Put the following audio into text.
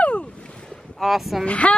Awesome.